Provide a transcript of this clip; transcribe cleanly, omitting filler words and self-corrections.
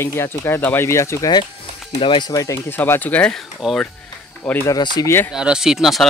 टंकी आ चुका है, दवाई भी आ चुका है, दवाई सवाई टंकी सब आ चुका है। और इधर रस्सी भी है, रस्सी इतना सारा।